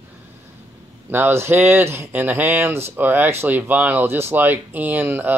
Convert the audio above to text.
Now his head and the hands are actually vinyl, just like Ian